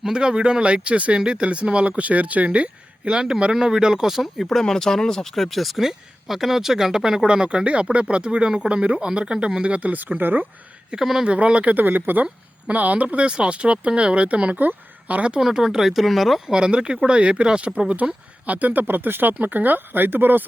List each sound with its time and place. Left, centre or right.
0.0 s speech: centre
4.4 s speech: centre
7.3 s speech: centre; by 10.4 s right
10.9 s speech: centre
11.3 s a woman's voice: right
15.4 s speech: centre
16.5 s speech: centre; by 20.4 s right